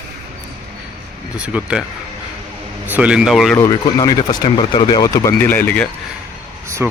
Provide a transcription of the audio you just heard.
ಇದು ಸಿಗುತ್ತೆ. ಸೊ ಇಲ್ಲಿಂದ ಒಳಗಡೆ ಹೋಗಬೇಕು. ನಾನು ಇದೇ ಫಸ್ಟ್ ಟೈಮ್ ಬರ್ತಾ ಇರೋದು, ಯಾವತ್ತೂ ಬಂದಿಲ್ಲ ಇಲ್ಲಿಗೆ. ಸೊ.